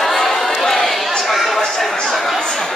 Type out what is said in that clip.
1枚飛ばしちゃいましたが。